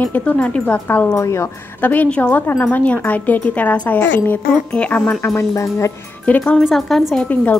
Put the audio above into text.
Itu nanti bakal loyo. Tapi insya Allah tanaman yang ada di teras saya ini tuh kayak aman-aman banget. Jadi kalau misalkan saya tinggal